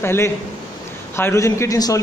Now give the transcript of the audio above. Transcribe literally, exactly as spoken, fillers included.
पहले hydrogen kit install.